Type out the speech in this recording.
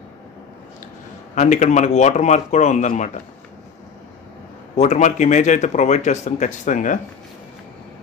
And ఇక్కడ మనకు water mark కూడా ఉందన్నమాట. Water mark image అయితే ప్రొవైడ్ చేస్తాను ఖచ్చితంగా.